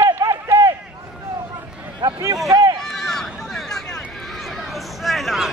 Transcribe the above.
Bartek! Na piłkę!